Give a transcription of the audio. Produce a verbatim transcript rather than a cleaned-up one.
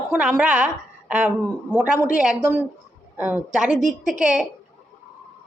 তখন আমরা মোটামুটি একদম চারিদিক থেকে।